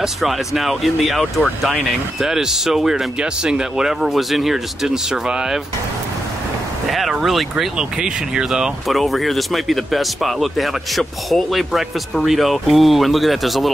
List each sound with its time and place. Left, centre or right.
0.0 s speech: centre
6.9 s speech: centre